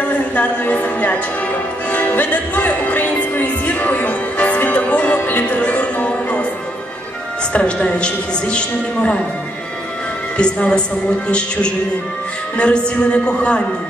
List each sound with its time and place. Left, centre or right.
0.4 s a man's voice: left
1.9 s music: left
7.8 s a man's voice: centre
10.3 s a man's voice: left